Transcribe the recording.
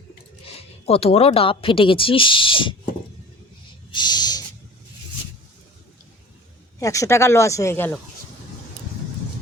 কত বড় ডাব ফেটে গেছিস, 100 টাকা লস হয়ে গেল।